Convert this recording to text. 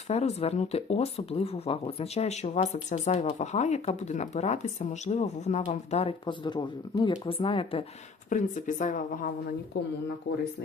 Сферу звернути особливу увагу. Означає, що у вас оця зайва вага, яка буде набиратися, можливо, вона вам вдарить по здоров'ю. Ну, як ви знаєте, в принципі, зайва вага, вона нікому на користь не.